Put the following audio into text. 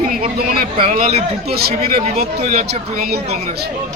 বর্ধমানে প্যারালালি দুটো শিবিরে বিভক্ত হয়ে যাচ্ছে তৃণমূল কংগ্রেস।